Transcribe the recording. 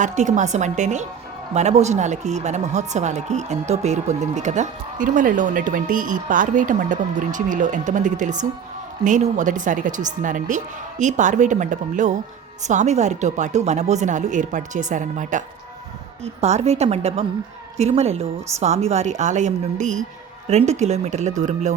కార్తీక మాసం అంటేనే వనభోజనాలకి, వన మహోత్సవాలకి ఎంతో పేరు పొందింది కదా. తిరుమలలో ఉన్నటువంటి ఈ పార్వేట మండపం గురించి మీలో ఎంతమందికి తెలుసు? నేను మొదటిసారిగా చూస్తున్నానండి. ఈ పార్వేట మండపంలో స్వామివారితో పాటు వనభోజనాలు ఏర్పాటు చేశారనమాట. ఈ పార్వేట మండపం తిరుమలలో స్వామివారి ఆలయం నుండి 2 కిలోమీటర్ల దూరంలో.